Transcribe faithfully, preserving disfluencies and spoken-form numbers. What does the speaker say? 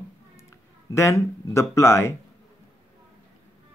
Then the ply.